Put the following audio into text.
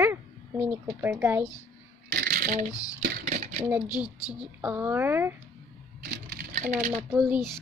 Mini Cooper, guys. Guys, na GTR. Na mapulis.